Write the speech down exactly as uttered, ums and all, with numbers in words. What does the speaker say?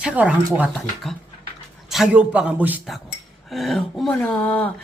책을 안고 갔다니까. 자기 오빠가 멋있다고. 어머나.